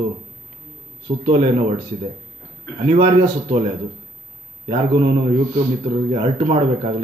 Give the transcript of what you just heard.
ಸುತ್ತೋಲೆಯನ್ನು ಹೊರಡಿಸಿದೆ. ಅನಿವಾರ್ಯ ಸುತ್ತೋಲೆ ಅದು. ಯಾರಿಗೂ ಯುವಕ ಮಿತ್ರರಿಗೆ ಹರ್ಟ್ ಮಾಡಬೇಕಾಗಲಿ.